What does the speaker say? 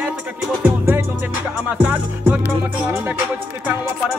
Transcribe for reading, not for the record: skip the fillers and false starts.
Essa que aqui você é um Zé, então você fica amassado. Só que calma, camarada, que eu vou te explicar uma parada.